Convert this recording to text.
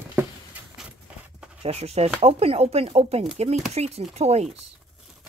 Chester says, open, open, open. Give me treats and toys.